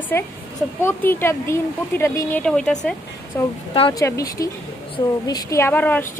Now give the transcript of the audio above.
So প্রতিটা দিন এটা হইতাছে। সো তা হচ্ছে বৃষ্টি। সো বৃষ্টি আবারও আসছে।